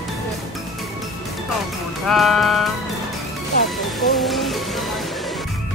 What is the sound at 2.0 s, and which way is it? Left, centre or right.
Music, centre.